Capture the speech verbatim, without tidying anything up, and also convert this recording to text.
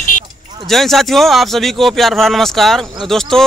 जय हिंद साथियों, आप सभी को प्यार भरा नमस्कार। दोस्तों।